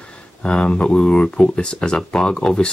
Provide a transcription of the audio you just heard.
But we will report this as a bug, obviously.